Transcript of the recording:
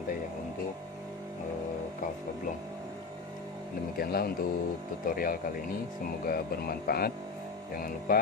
Ya untuk kaos oblong. Demikianlah untuk tutorial kali ini, semoga bermanfaat. Jangan lupa.